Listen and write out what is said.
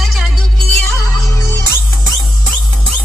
जादू किया।